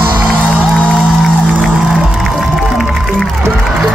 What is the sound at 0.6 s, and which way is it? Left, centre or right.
Music, centre.